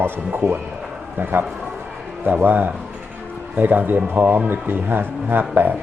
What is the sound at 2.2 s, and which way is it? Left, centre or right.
Speech, right.